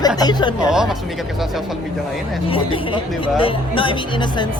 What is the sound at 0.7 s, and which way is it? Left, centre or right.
Speech, centre.